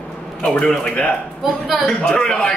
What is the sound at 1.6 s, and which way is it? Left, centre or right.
Speech, centre.